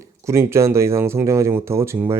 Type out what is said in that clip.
구름 입자는 더 이상 성장하지 못하고 증발.